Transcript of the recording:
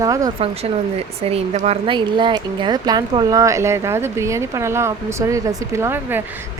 ஏதாவது ஒரு ஃபங்க்ஷன் வந்து சரி இந்த வாரம் தான் இல்லை எங்கேயாவது பிளான் போடலாம், இல்லை ஏதாவது பிரியாணி பண்ணலாம் அப்படின்னு சொல்லி ரெசிபிலாம்.